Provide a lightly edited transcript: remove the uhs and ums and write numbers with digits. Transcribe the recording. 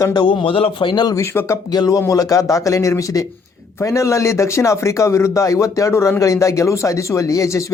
ತಂಡವು ಮೊದಲ ಫೈನಲ್ ವಿಶ್ವಕಪ್ ಗೆಲ್ಲುವ ಮೂಲಕ ದಾಖಲೆ ನಿರ್ಮಿಸಿದೆ. ಫೈನಲ್ನಲ್ಲಿ ದಕ್ಷಿಣ ಆಫ್ರಿಕಾ ವಿರುದ್ಧ 52 ರನ್ಗಳಿಂದ ಗೆಲುವು ಸಾಧಿಸುವಲ್ಲಿ.